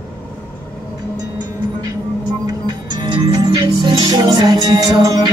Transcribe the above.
Sexy talk.